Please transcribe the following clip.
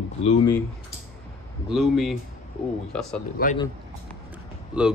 Gloomy, gloomy. Ooh, y'all saw the lightning. A little.